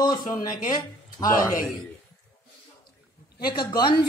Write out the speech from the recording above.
सोने के हार ल्याइए। एक गंज।